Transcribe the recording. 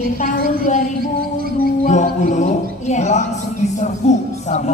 Tahun 2020 iya. Langsung diserbu sama.